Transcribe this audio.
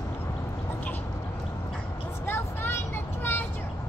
Okay, let's go find the treasure.